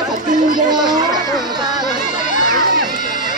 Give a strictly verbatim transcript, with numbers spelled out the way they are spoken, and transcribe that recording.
받겠는데요.